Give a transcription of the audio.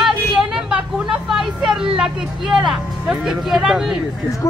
Tienen vacuna Pfizer, la que quiera, los que quieran ir.